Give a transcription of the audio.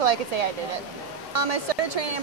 So I could say I did it. I started training.